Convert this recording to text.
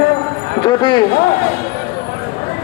যদি।